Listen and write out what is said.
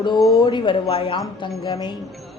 ஓடோடி வருவாயாம் தங்கமே.